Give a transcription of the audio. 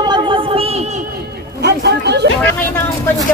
Mag-speech. And permission. Ngayon ang.